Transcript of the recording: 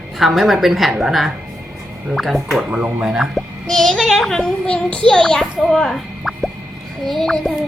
ทำให้มันเป็นแผ่นแล้วนะโดยการกดมันลงไปนะ นี่ก็จะทำเป็นเขี้ยวยักษ์ว่ะ นี่ก็จะทำ